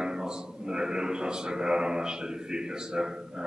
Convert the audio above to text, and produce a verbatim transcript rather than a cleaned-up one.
Az növekvő EU transfer beáramlást pedig fékezte.